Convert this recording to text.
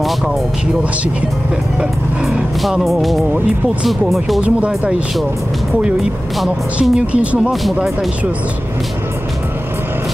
赤青黄色だし、一方通行の表示も大体一緒、こういう進入禁止のマークも大体一緒ですし。